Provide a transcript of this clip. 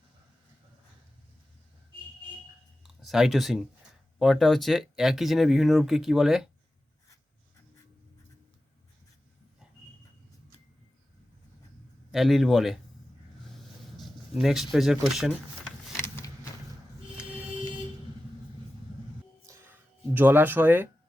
Cytosine. পরটা হচ্ছে একই জিনের বিভিন্ন রূপকে কি বলে? অ্যালিল বলে। নেক্সট পেজের কোশ্চেন, জলাশয়ে